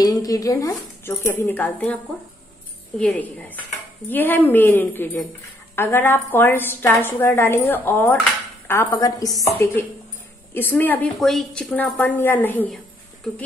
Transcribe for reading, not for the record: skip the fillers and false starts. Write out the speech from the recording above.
Ingredient है जो कि अभी निकालते हैं आपको। ये देखिए गाइस, ये है मेन इंग्रेडिएंट। अगर आप कॉर्न स्टार्च वगैरह डालेंगे और आप अगर इस देखिए इसमें अभी कोई चिकनापन या नहीं है, क्योंकि।